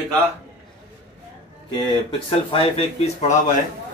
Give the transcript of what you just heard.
कहा कि पिक्सल 5 एक पीस पड़ा हुआ है।